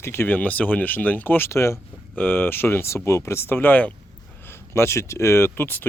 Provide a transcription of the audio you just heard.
Скільки він на сьогоднішній день коштує, що він собою представляє. Значить, тут стоїть.